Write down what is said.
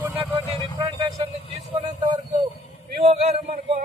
ఉన్నటువంటి రిప్రజెంటేషన్ ని తీసుకునేంత వరకు పిఓ గారు మనకు.